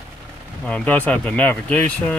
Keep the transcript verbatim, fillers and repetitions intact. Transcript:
Um, does have the navigation.